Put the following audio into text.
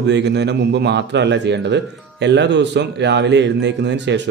ഉപയോഗിക്കുന്നതിന് മുമ്പ് മാത്രമല്ല ചെയ്യേണ്ടത്. എല്ലാ ദിവസവും രാവിലെ എഴുന്നേൽക്കുന്നതിന് ശേഷം.